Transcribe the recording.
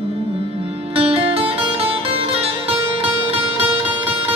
(no speech)